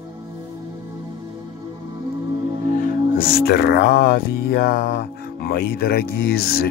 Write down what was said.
Здравия, мои дорогие.